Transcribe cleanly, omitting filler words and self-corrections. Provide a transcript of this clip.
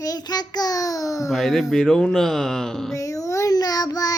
থাকো। বাইরে বেরোও না। বেরো না।